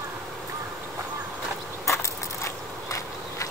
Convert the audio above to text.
(no speech)